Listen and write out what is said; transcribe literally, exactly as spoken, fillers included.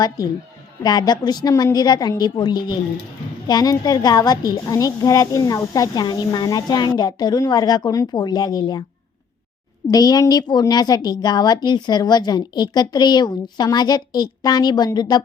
गावातील राधाकृष्ण मंदिरात अंडी फोडली गेली. त्यानंतर गावातील अनेक घरातील नवसाच्या आणि मानाच्या अंड्या तरुण वर्गाकडून फोडल्या गेल्या. दहीहंडी फोडण्यासाठी गावातील सर्वजण एकत्र येऊन समाजात एकता आणि बंधुता.